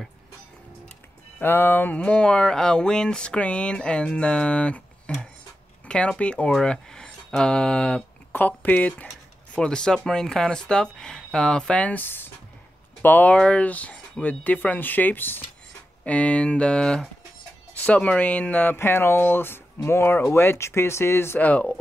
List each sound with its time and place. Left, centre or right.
1.4 s speech: left
9.6 s speech: centre
12.0 s speech: left
16.0 s speech: centre
18.8 s speech: left
21.5 s speech: centre